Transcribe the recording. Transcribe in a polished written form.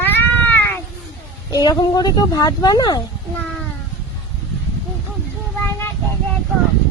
এরকম করে কেউ ভাত বানায়? না, কুকুর বানাতে দেখো।